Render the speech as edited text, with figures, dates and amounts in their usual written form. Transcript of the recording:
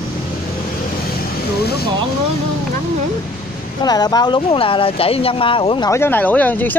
Rồi nó ngọn nó ngắn nữa. Cái này là bao lúng luôn, là chạy nhân ma ủi không nổi, chỗ này ủi rồi.